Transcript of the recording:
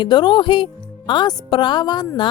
Дороги, а справа на